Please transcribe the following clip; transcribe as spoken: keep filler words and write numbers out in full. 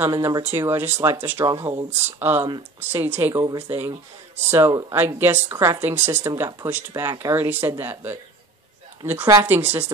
Um, and number two, I just like the Strongholds, um, city takeover thing. So, I guess crafting system got pushed back. I already said that, but the crafting system.